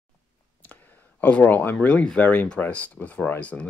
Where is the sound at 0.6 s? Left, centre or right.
Left.